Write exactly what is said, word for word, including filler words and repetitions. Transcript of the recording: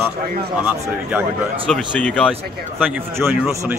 I'm absolutely gagging, but it's lovely to see you guys. Thank you for joining us on his.